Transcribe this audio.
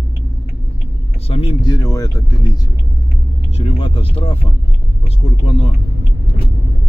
Самим дерево это пилить чревато штрафом, поскольку оно